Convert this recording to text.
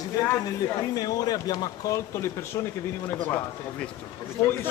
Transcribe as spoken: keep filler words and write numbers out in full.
Presidente, nelle prime ore abbiamo accolto le persone che venivano evacuate. Ho visto, ho visto. Poi.